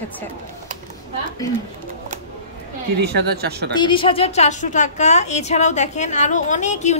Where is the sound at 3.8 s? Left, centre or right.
Centre.